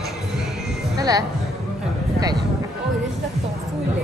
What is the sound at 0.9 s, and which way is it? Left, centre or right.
Music, centre.